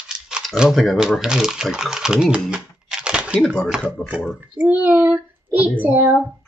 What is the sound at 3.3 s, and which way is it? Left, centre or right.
Speech, centre.